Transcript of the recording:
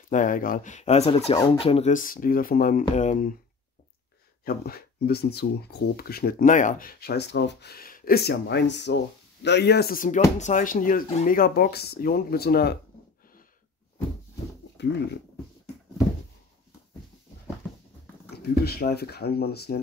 Naja, egal. Ja, es hat jetzt hier auch einen kleinen Riss, wie gesagt, von meinem, ich habe ein bisschen zu grob geschnitten. Naja, scheiß drauf. Ist ja meins, so. Da hier ist das Symbiontenzeichen, hier die Megabox, hier unten mit so einer Bügelschleife, kann man das nennen.